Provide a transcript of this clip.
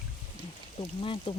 ตุ่มมาตุ่ม